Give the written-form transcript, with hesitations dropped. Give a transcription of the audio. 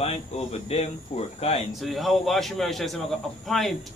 Appoint over them four kinds. So Yahweh Bahasham Yahawashi said, I appoint.